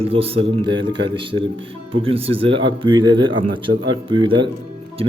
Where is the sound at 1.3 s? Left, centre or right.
Right.